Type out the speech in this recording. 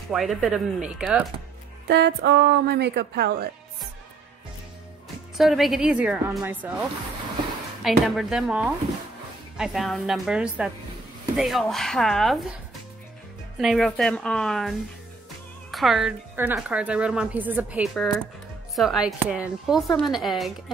Quite a bit of makeup. That's all my makeup palettes. So to make it easier on myself, I numbered them all. I found numbers that they all have, and I wrote them on card, or not cards, I wrote them on pieces of paper so I can pull from an egg.